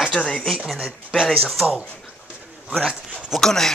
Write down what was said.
After they've eaten and their bellies are full, we're gonna.